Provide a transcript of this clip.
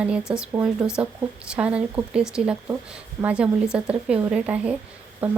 आणि याचा स्पॉन्ज डोसा खूप छान आणि खूप टेस्टी लागतो. माझ्या मुलीचा तर फेवरेट आहे. पण.